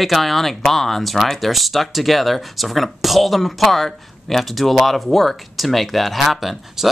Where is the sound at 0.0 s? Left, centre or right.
Centre.